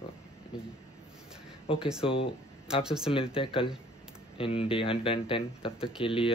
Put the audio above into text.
Okay, सो आप सबसे मिलते हैं कल इन डे 110। तब तक के लिए।